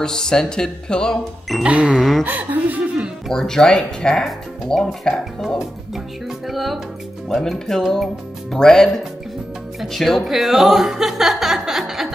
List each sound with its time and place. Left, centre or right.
0.0 s speech: centre
1.6 s a sound: centre
2.0 s speech: centre
2.2 s speech: right
3.3 s speech: centre
6.4 s speech: centre